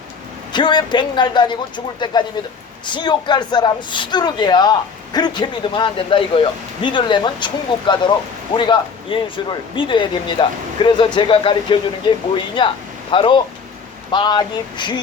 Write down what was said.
교회 백날 다니고 죽을 때까지 믿어. 지옥 갈 사람 수두룩이야. 그렇게 믿으면 안 된다 이거요. 믿으려면 천국 가도록 우리가 예수를 믿어야 됩니다. 그래서 제가 가르쳐 주는 게 뭐이냐? 바로 마귀.